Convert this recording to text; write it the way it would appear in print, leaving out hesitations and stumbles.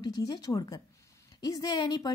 चीज़ें छोड़कर। Is there any